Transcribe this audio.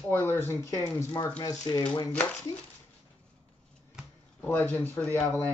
Oilers and Kings, Mark Messier, Wayne Gretzky. Legends for the Avalanche.